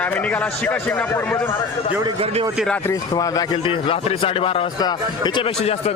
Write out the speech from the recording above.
आम्ही निघाला शिखर शिंगणापूरमधून. जेवढी गर्दी होती रात्री तुम्हाला दाखल ती रात्री 12:30 वाजता याच्यापेक्षा जास्त.